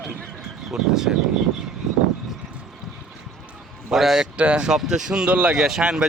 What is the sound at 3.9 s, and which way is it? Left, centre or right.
Speech, centre.